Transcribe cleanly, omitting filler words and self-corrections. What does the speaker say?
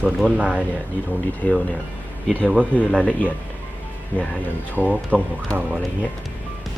ส่วนลวดลายเนี่ย detail เนี่ย detail ก็คือรายละเอียด เนี่ยฮะอย่างโช้คตรงหัวเข่าอะไรเงี้ย